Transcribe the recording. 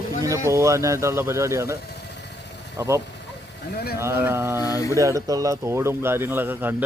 ഇങ്ങനെ പോകാനായിട്ടുള്ള പരിപാടിയാണ്. അപ്പം ഇവിടെ അടുത്തുള്ള തോടും കാര്യങ്ങളൊക്കെ കണ്ട്.